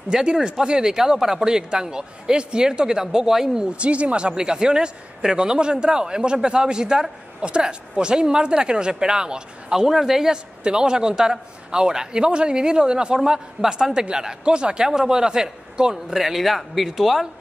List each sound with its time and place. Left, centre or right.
0.1 s speech: centre
3.7 s a man's voice: right
4.3 s a man's voice: centre
10.3 s a man's voice: right
16.1 s a man's voice: centre